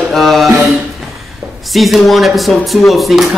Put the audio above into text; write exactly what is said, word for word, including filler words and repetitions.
Um, season one, episode two of Sneaker.